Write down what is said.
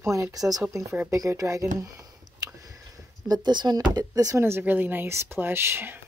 Disappointed because I was hoping for a bigger dragon. But this one is a really nice plush.